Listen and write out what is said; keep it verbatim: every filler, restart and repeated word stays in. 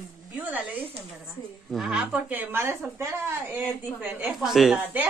Viuda le dicen, ¿verdad? Sí. Ajá, porque madre soltera es diferente, es cuando Sí. la deja.